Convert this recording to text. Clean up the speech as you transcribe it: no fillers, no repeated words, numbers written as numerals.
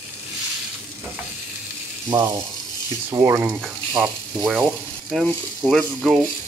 Now it's warming up well, and let's go.